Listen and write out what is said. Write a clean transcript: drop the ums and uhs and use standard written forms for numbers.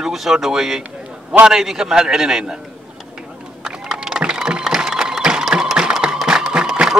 Lagu soo dhoweeyey, waana idinka mahad celinaynaa.